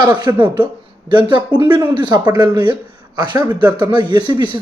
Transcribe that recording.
आरक्षण नव्हतं, ज्यांच्या कुणबी नोंदी सापडलेल्या नाही आहेत, अशा विद्यार्थ्यांना SEBC.